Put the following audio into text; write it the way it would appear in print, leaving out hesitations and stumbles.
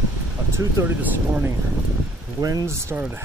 At 2:30 this morning, winds started